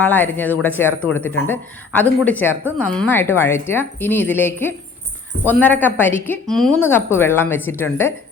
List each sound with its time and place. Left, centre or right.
0.0 s a woman's voice: centre